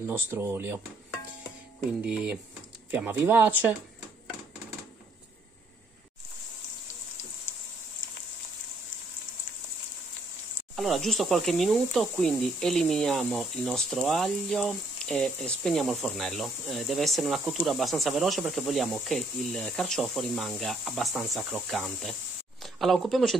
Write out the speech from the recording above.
Il nostro olio, quindi fiamma vivace. Allora, giusto qualche minuto, quindi eliminiamo il nostro aglio e spegniamo il fornello. Deve essere una cottura abbastanza veloce perché vogliamo che il carciofo rimanga abbastanza croccante. Allora, occupiamoci.